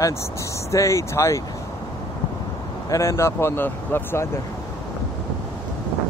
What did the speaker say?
And stay tight and end up on the left side there.